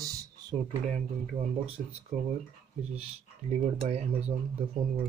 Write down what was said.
So today I'm going to unbox its cover, which is delivered by Amazon. The phone was